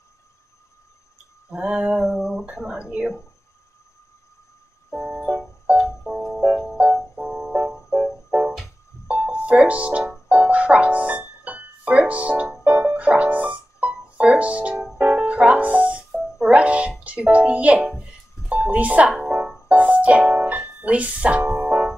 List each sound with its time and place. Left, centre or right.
1.5 s a child's voice: right
2.1 s speech: centre
4.8 s music: centre
9.0 s music: centre
16.4 s a child's voice: centre
18.5 s music: right
19.7 s speech: right
21.5 s music: right